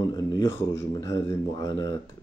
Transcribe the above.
أنه يخرجوا من هذه المعاناة.